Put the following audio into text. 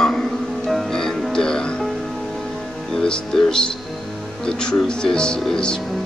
And you know, the truth is.